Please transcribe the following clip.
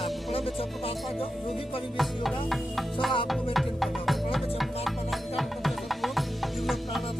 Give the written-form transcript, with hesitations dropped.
प्रणम्य च परमात्मा जो भी कमी बेसी होगा सब आपको मेंटेन करना होगा। प्रणम्य च परमात्मा नाम। प्राण।